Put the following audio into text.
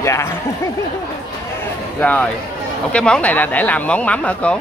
Dạ. Rồi. Ủa, cái món này là để làm món mắm hả cô?